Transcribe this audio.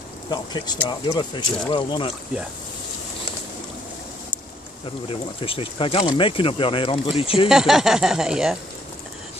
That'll kickstart the other fish as well, won't it? Yeah. Everybody want to fish this peg. Alan Makin will be on here on bloody Tuesday. Yeah.